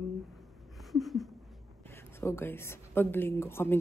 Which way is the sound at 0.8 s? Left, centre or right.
Centre.